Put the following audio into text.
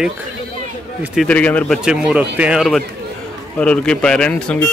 एक इस तीतरे के अंदर बच्चे मुंह रखते हैं और उनके पेरेंट्स उनकी।